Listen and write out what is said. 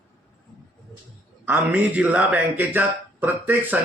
आम्ही जिल्हा बँकेच्या प्रत्येक.